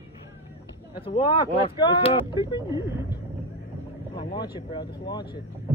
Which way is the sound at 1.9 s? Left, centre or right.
Centre.